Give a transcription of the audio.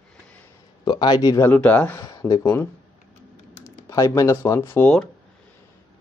তো আইডির ভ্যালুটা দেখুন, 5 - 1 4।